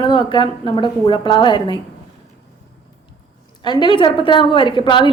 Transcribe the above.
നോക്കാൻ നമ്മുടെ കൂഴപ്ലാവായിരുന്നേ. എന്റെ ചെറുപ്പത്തിൽ നമുക്ക് വരിക്കപ്ലാവ്.